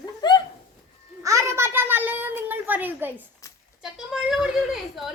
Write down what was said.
ആരെ പാട്ടാ നല്ലത് നിങ്ങൾ പറയൂ ഗൈസ്. ചക്കൻ വെള്ളം കുടിക്കണേ.